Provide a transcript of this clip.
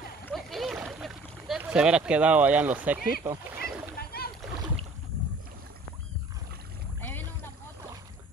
Pues sí. Se hubiera quedado allá en los sequitos. Ahí viene una moto.